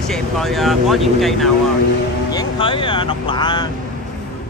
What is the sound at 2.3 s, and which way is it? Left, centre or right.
Speech, centre.